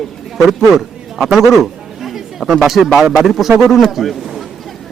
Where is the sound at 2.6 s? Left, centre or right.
Centre.